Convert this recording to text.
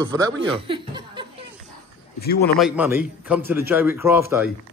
For that, wouldn't you? If you want to make money, come to the Jaywick Craft Day.